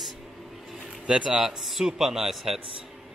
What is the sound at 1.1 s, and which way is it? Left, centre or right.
Speech, centre.